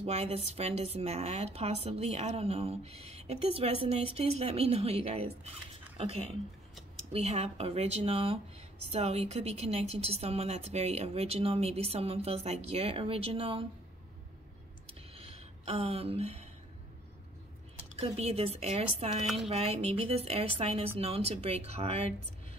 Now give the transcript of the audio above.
Why this friend is mad, possibly. I don't know. If this resonates, please let me know, you guys. Okay, we have original. So you could be connecting to someone that's very original. Maybe someone feels like you're original. Could be this air sign, right? Maybe this air sign is known to break hearts.